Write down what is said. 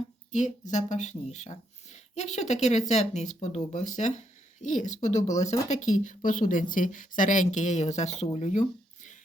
і запашніша. Якщо такий рецепт не сподобався і сподобалося, отакій посудинці старенькій я його засолюю.